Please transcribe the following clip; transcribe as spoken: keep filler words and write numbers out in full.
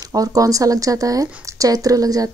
और कौन सा लग जाता है, चैत्र लग जाता।